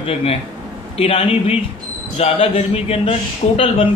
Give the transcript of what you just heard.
देते हैं। ईरानी बीज ज़्यादा गर्मी के अंदर टोटल बंद।